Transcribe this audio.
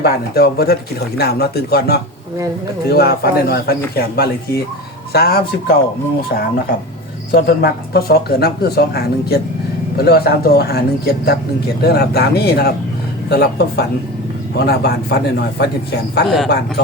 บ้านเนี่ยแต่ว่าบ่ทันกินข้าวกินน้ำเนาะตื่นก่อนเนาะ แม่น ก็ถือว่าฝันน้อยๆฝันแขนบ้านเลขที่39หมู่3นะครับ ส่วนเพิ่นมักพศเกิดน้ำคือ2517เพิ่นเรียกว่า3ตัว517ตัด17เด้อนะครับ ตามนี้นะครับสำหรับความฝันของหน้าบ้านฝันน้อยๆฝันแขนฝันเลขบ้าน